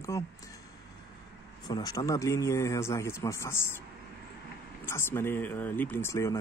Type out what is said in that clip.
Von der Standardlinie her sage ich jetzt mal fast meine Lieblings-Leonard.